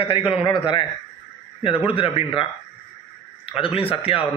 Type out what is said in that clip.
கறி குழம்பு நான் தரேன், நீ அதை கொடுத்துரு அப்படின்றான். அதுக்குள்ளேயும் சத்யா வந்து.